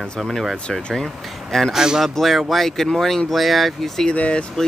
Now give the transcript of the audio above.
Woman who had surgery. And I love Blaire White. Good morning, Blaire. If you see this, please.